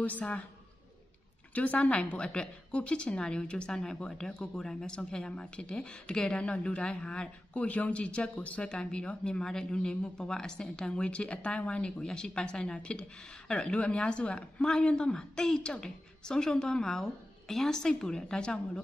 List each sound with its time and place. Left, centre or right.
0.0 s speech: left
1.5 s a woman's voice: left; by 18.6 s centre